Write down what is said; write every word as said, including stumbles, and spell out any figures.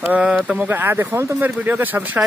तो मुझे आ देखो तो मेरे वीडियो के सब्सक्राइब।